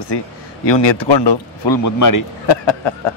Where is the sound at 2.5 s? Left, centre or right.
Left.